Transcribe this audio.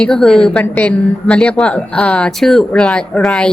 นี่ก็คือมันเป็นมันเรียกว่าชื่อไร